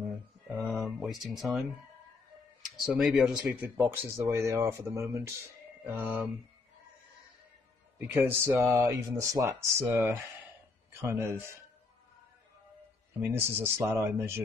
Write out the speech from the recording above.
Wasting time. So maybe I'll just leave the boxes the way they are for the moment, because even the slats kind of, I mean, this is a slat I measured.